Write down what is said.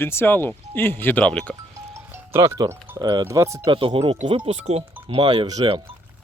Диференціалу і гідравліка. Трактор 25-го року випуску, має вже.